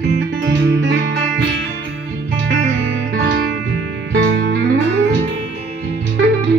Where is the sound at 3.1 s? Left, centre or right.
Right.